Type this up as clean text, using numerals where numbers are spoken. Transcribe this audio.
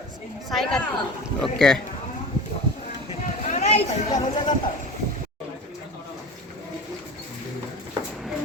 Sai Karthik. Okay.